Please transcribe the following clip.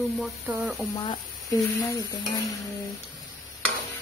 मटर अमा एवनो नागिरदों आङो।